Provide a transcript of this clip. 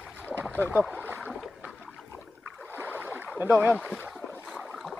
Ito. Yan dong, yan.